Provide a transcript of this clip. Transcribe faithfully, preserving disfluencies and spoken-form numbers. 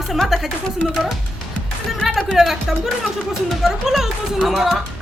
মাথা খাইতে পছন্দ করো, তাহলে আমি রান্না করে রাখতাম। গরুর মাংস পছন্দ করো, পোলাও পছন্দ করো।